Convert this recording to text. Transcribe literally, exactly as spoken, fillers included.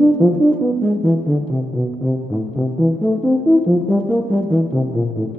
(no speech)